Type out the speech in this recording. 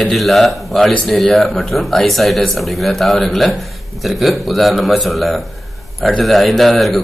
Hydrilla, வாலிஸ்னேரியா மற்றும் ஐசாய்டஸ் அப்படிங்கிற தாவரங்களை இதற்கு உதாரணமா சொல்லலாம். அடுத்தது ஐந்தாவது இருக்க.